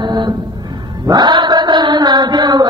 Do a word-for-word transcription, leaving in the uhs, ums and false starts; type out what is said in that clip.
وأبدا.